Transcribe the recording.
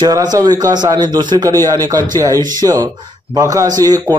शहराचा विकास आणि दुसरीकडे अनेकांचे आयुष्य भकास हे.